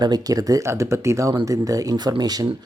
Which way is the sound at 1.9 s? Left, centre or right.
Right.